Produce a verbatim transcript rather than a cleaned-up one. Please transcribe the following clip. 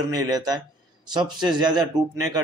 नहीं लेता है। सबसे ज्यादा टूटने का।